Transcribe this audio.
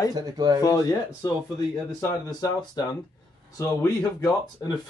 Technical areas. For the side of the south stand. So we have got an